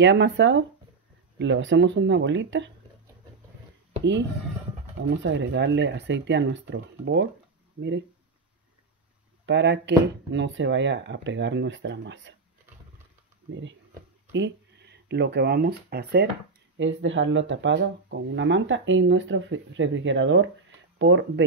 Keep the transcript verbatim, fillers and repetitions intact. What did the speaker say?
Ya amasado, lo hacemos una bolita y vamos a agregarle aceite a nuestro bol, mire, para que no se vaya a pegar nuestra masa. Mire, y lo que vamos a hacer es dejarlo tapado con una manta en nuestro refrigerador por veinte.